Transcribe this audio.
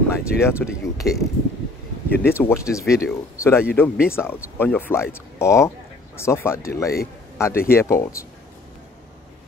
Nigeria to the UK. You need to watch this video so that you don't miss out on your flight or suffer delay at the airport.